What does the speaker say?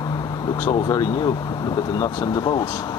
Looks all very new. Look at the nuts and the bolts.